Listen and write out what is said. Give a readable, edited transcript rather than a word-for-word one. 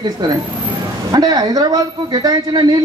ఇస్తారండి. అంటే హైదరాబాద్కు కేటాయించిన నీళ్ళు.